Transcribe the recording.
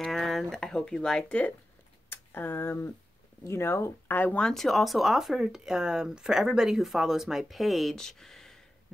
And I hope you liked it. You know, I want to also offer for everybody who follows my page.